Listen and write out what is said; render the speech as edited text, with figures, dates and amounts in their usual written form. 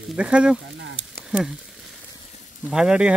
ଦେଖାଯାଉ। ଭାଇନା ଟିକେ।